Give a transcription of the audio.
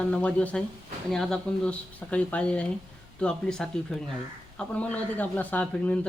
नववा दिवस आहे आणि आज आपण जो सकाळी पाहिलेला आहे तो आपली सातवी फेडिंग आहे. आपण म्हणलं होतं की आपला सहा फेडिंगनंतर.